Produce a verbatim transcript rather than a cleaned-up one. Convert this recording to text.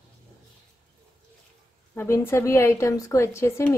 अब इन सभी आइटम्स को अच्छे से।